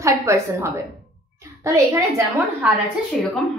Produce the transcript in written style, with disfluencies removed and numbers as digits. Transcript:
Third person হবে। তাহলে এখানে যেমন হার আছে সেরকম।